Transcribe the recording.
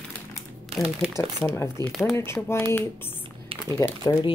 And picked up some of the furniture wipes. You get 30